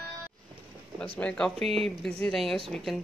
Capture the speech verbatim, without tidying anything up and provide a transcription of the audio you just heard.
बस मैं काफ़ी बिज़ी रही हूँ इस वीकेंड।